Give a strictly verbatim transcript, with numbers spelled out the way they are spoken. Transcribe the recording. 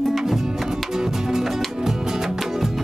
(no speech)